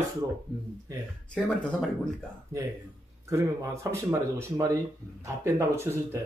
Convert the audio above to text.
수로. 예. 3마리, 5마리 보니까. 예. 그러면 한 30마리에서 50마리 다 뺀다고 쳤을 때.